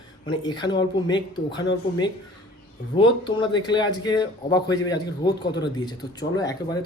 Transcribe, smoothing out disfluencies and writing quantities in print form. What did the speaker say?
মানে এখানে অল্প মেঘ তো ওখানে অল্প মেঘ। রোদ তোমরা দেখলে আজকে অবাক হয়ে যাবে আজকে রোদ কতটা দিয়েছে। তো চলো একেবারে।